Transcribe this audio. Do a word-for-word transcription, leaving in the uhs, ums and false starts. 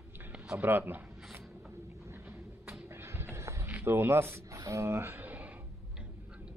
Обратно. То у нас э,